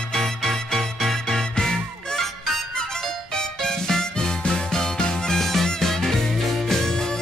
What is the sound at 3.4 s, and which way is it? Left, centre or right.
Music, centre.